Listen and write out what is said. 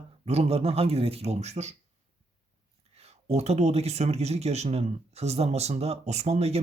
Durumlarından hangileri etkili olmuştur? Orta Doğu'daki sömürgecilik yarışının hızlanmasında Osmanlı.